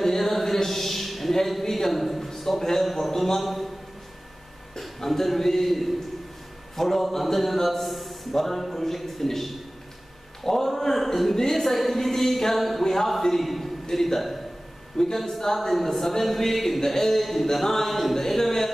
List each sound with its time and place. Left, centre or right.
0.0 s a sound: centre
2.8 s speech: centre
3.3 s a man's voice: centre
4.7 s a man's voice: centre
12.8 s speech: centre
13.4 s a man's voice: centre